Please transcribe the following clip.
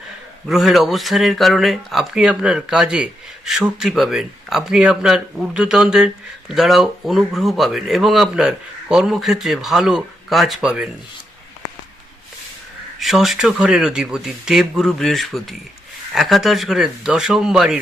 গ্রহের অবস্থানের কারণে আপনি আপনার কাজে শক্তি পাবেন। আপনি আপনার ঊর্ধ্বতনদের দ্বারাও অনুগ্রহ পাবেন এবং আপনার কর্মক্ষেত্রে ভালো কাজ পাবেন। ষষ্ঠ ঘরের অধিপতি দেবগুরু বৃহস্পতি একাদশ ঘরের দশম বাড়ির।